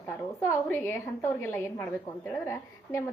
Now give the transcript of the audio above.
So ಅವರಿಗೆ ಅಂಥವ್ರಿಗೆಲ್ಲ ಏನು ಮಾಡಬೇಕು ಅಂತ ಹೇಳಿದ್ರೆ, ನೆಮ್ಮದಿ.